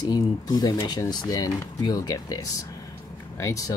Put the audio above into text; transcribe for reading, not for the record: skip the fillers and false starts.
In two dimensions, then we'll get this, right? So